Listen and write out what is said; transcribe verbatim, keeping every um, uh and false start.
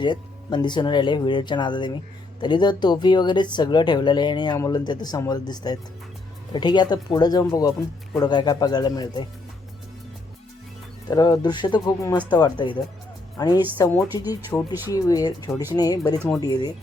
आहेत, पण दिसून राहिले व्हिडिओच्या नादात आहे मी. तरी तर तोफी वगैरे सगळं ठेवलेलं आहे आणि आम्हाला तिथं समोरच दिसत आहेत. तर ठीक आहे, आता पुढं जाऊन बघू आपण पुढं काय काय बघायला मिळतंय. तर दृश्य तर खूप मस्त वाटतं इथं. आणि समोरची जी छोटीशी विहीर, छोटीशी नाही, बरीच मोठी आहे ती.